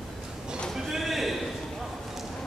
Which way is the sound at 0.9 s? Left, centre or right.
Centre.